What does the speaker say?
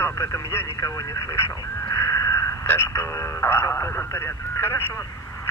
Поэтому я никого не слышал. Так что все в полном порядке. Хорошо.